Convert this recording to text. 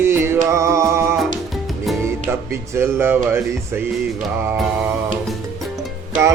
செய்வா, நீ தப்பிச் செல்ல வழி செய்வா.